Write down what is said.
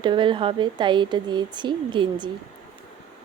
হবে, তাই এটা দিয়েছি গেঞ্জি।